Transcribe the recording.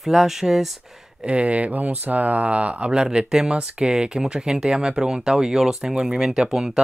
Flashes, vamos a hablar de temas que mucha gente ya me ha preguntado y yo los tengo en mi mente apuntados.